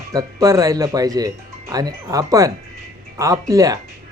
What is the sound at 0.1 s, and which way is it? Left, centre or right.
Speech, centre.